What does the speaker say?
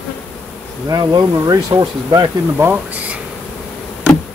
So now load my resources back in the box.